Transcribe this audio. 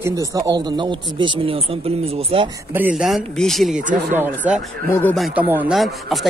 Do'stlar, oldindan 35 million so'm pulimiz bo'lsa, 1 yildan 5 yilgacha, xudo xohlasa, Mogo Bank tomonidan.